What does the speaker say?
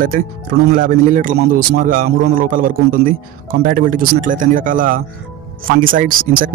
అయితే 250 మిల్లీలీటర్ల మందు సుమారుగా 300 రూపాయల వరకు ఉంటుంది. కంపాటిబిలిటీ చూసినట్లయితే అన్ని రకాల ఫంగిసైడ్స్, ఇన్సెక్ట్.